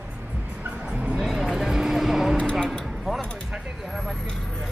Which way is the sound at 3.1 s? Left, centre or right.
Centre.